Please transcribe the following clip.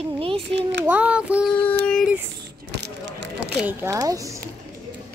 Nissin Lovers. Oke guys.